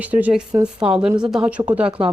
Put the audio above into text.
Geliştireceksiniz. Sağlığınıza daha çok odaklanmak.